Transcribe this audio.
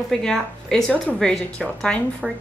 Vou pegar esse outro verde aqui, ó, Time for